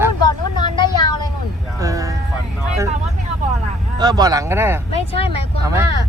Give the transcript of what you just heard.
นู่นบ่อนู้นนอนได้ยาวเลยนุ่น เออ ฝันนอน ไม่แปลว่าไม่เอาบ่อหลังอะ เออบ่อหลังก็ได้อะ ไม่ใช่หมายความ เอาไหม ว่า